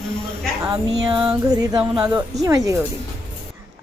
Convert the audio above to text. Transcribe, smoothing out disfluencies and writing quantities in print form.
आम्ही घरी जाऊन आलो. ही माझी गौरी.